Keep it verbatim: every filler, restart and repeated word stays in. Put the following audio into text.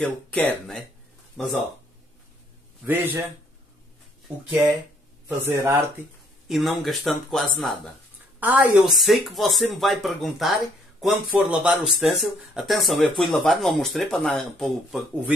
Ele quer, né? Mas ó, veja o que é fazer arte e não gastando quase nada. Ah, eu sei que você me vai perguntar quando for lavar o stencil. Atenção, eu fui lavar, não mostrei para, na, para, o, para o vídeo.